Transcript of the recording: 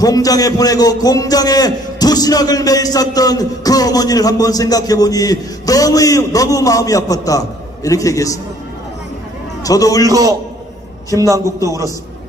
공장에 보내고 공장에 도시락을 매일 쌌던 그 어머니를 한번 생각해보니 너무 너무 마음이 아팠다. 이렇게 얘기했습니다. 저도 울고 김남국도 울었습니다.